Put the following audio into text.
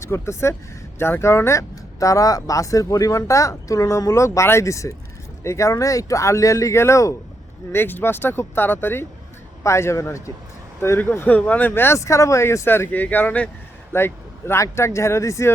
করতেছে, যার কারণে তারা বাসের পরিমাণটা তুলনামূলক বাড়াই দিছে। এই কারণে একটু আর্লি আর্লি গেলেও নেক্সট বাসটা খুব তাড়াতাড়ি পাই যাবেন আর কি। তো এরকম মানে ম্যাচ খারাপ হয়ে গেছে আর কি, এই কারণে লাইক রাগ টাগ ঝেড়ে দিছি।